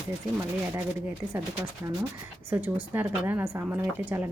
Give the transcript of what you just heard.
చేసి మళ్ళీ యథావిధిగా అయితే సర్దుకొస్తున్నాను. సో చూస్తున్నారు కదా, నా సామాను అయితే చాలా.